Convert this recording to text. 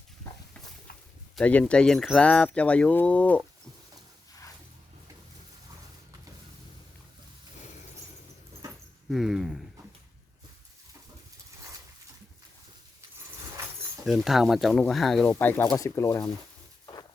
ใจเย็นใจเย็นครับเจ้าวายุ เดินทางมาจากนู่นก็5 กิโลไปกลับก็10 กิโลแล้วครับนี่